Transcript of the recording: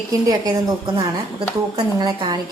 കേക്കിന്റെ ഒക്കെ ഇത് തൂക്കുന്നതാണ്. നമുക്ക് തൂക്കം നിങ്ങളെ കാണിക്കാം.